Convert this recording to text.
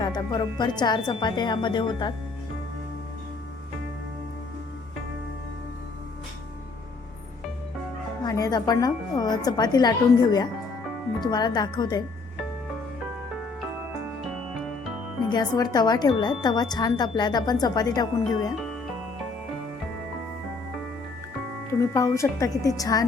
आता बरोबर 4 चपात्या ह्यामध्ये होतात. आणि आता आपण चपाती लाटून घेऊया. मी तुम्हाला दाखवते. मी गॅसवर तवा ठेवला आहे, तवा छान तापला आहे. आता आपण चपाती टाकून घेऊया. तुम्ही पाहू शकता किती छान.